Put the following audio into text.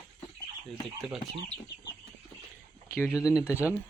দেখতে পাচ্ছেন, কেউ যদি নিতে চান।